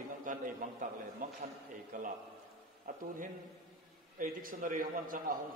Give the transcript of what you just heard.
Ang khan ei hmang tak le mang khan ei kala. Atun hin ei dictionary hong an chang a hong.